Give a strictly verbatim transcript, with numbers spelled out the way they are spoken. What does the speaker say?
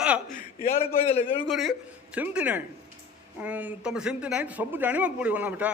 ଇଆଡ଼େ କହିଦେଲେ। ତେଣୁକରି ସେମିତି ନାହିଁ, ତମେ ସେମିତି ନାହିଁ, ସବୁ ଜାଣିବାକୁ ପଡ଼ିବ ନା ବେଟା।